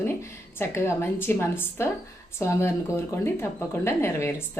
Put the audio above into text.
చక్కగా మంచి మనసుతో స్వామివారిని కోరుకోండి, తప్పకుండా నెరవేరుస్తారు.